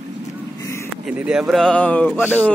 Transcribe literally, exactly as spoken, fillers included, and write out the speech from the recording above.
Ini dia bro. Waduh.